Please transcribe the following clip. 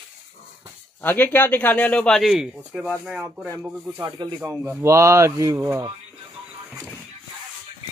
आगे क्या दिखाने वाले हो बाजी? उसके बाद मैं आपको रैम्बो के कुछ आर्टिकल दिखाऊंगा। वाह जी वाह।